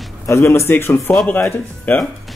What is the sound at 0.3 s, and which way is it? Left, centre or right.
Speech, left.